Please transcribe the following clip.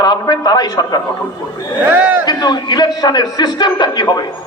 আসবে, তারাই সরকার গঠন করবে। কিন্তু ইলেকশনের সিস্টেমটা কি হবে?